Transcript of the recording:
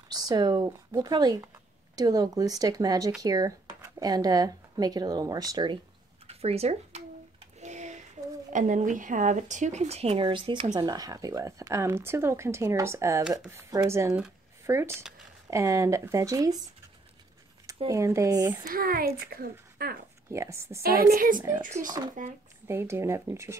So we'll probably do a little glue stick magic here and make it a little more sturdy. Freezer. And then we have two containers. These ones I'm not happy with. Two little containers of frozen fruit and veggies. The And they sides come out. Yes, the sides And it has come out. nutrition facts. They do have nutrition.